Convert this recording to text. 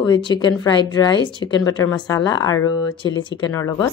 With chicken fried rice, chicken butter masala আৰু chilli চিকেনৰ লগত।